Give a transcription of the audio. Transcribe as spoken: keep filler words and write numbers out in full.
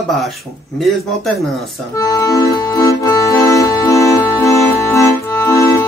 Abaixo, mesma alternância.